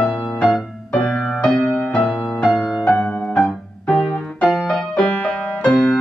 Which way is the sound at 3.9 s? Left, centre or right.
Centre.